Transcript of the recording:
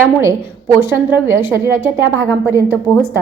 त्यामुळे पोषणद्रव्य शरीराच्या त्या भागांपर्यंत पोहोचतात.